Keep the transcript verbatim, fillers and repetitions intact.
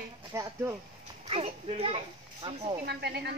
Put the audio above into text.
Ada adol. Sing Sukiman penekan.